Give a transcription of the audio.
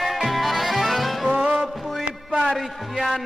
Όπου υπάρχει.